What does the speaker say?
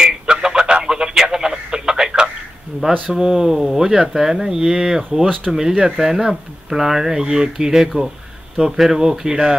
गंदम का टाइम गुजर गया था, मैंने फिर मकई का। बस वो हो जाता है ना, ये होस्ट मिल जाता है ना प्लांट, ये कीड़े को, तो फिर वो कीड़ा।